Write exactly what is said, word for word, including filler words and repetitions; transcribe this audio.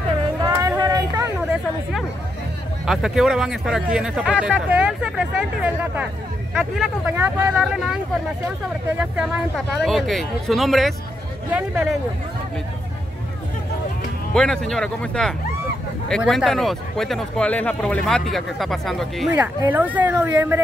Que venga el gerente y nos dé solución. ¿Hasta qué hora van a estar aquí en esta protesta? Hasta que él se presente y venga acá. Aquí la compañera puede darle más información sobre que ella esté más empapada. En el... Ok, ¿su nombre es? Jenny Beleño. Listo. Buena señora, ¿cómo está? Eh, cuéntanos, cuéntanos cuál es la problemática que está pasando aquí. Mira, el once de noviembre.